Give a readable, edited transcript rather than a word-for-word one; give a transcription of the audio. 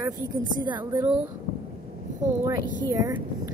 If you can see that little hole right here.